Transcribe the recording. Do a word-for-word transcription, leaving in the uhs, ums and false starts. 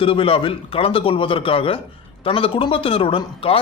திருவிழாவில் கலந்து கொள்வதற்காக தனது குடும்பத்தினருடன் கார்.